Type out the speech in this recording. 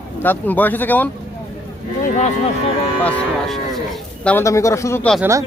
তার বয়স হচ্ছে কেমন? 5 মাস। আচ্ছা, দামাদামি করার সুযোগ তো আছে না?